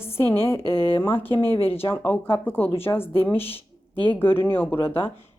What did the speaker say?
Seni mahkemeye vereceğim, avukatlık olacağız demiş diye görünüyor burada.